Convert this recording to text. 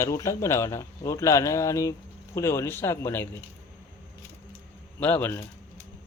રોટલા જ બનાવવાના, રોટલા અને આની ફુલેવરની શાક બનાવી દે, બરાબર ને?